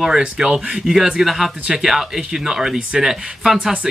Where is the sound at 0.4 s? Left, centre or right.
Centre.